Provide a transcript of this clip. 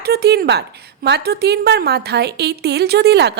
মাত্র তিনবার মাথায় এই তেল যদি লাগান।